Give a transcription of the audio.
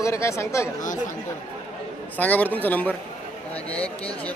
वगैरे काय सांगताय का? हा, सांगतो. सांगा बरं तुमचा नंबर. 81.